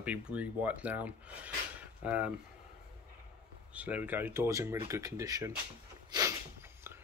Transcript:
Be re-wiped down. So there we go, door's in really good condition.